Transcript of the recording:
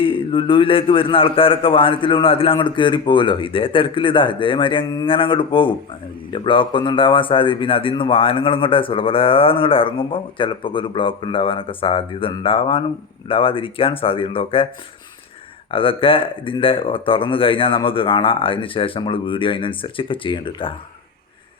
ലുലുവിലേക്ക് വരുന്ന ആൾക്കാരൊക്കെ വാഹനത്തിലുണ്ട്, അതിലങ്ങോട്ട് കയറി പോകുമല്ലോ. ഇതേ തിരക്കിൽ ഇതേമാതിരി അങ്ങനെ അങ്ങോട്ട് പോകും. വലിയ ബ്ലോക്കൊന്നും ഉണ്ടാവാൻ സാധ്യത. പിന്നെ അതിൽ നിന്ന് വാഹനങ്ങൾ ഇങ്ങോട്ട് സുലഭലാന്നിങ്ങോട്ട് ഇറങ്ങുമ്പോൾ ചിലപ്പോൾ ഒരു ബ്ലോക്ക് ഉണ്ടാവാനൊക്കെ സാധ്യത ഉണ്ടാവാനും ഉണ്ടാവാതിരിക്കാനും സാധ്യതയുണ്ട്. ഓക്കെ, അതൊക്കെ ഇതിന്റെ തുറന്നു കഴിഞ്ഞാൽ നമുക്ക് കാണാം. അതിന് ശേഷം നമ്മൾ വീഡിയോ അതിനനുസരിച്ചൊക്കെ ചെയ്യേണ്ടത് കേട്ടോ.